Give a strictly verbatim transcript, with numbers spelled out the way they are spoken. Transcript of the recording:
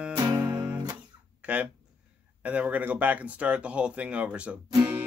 Okay, and then we're gonna go back and start the whole thing over. So B.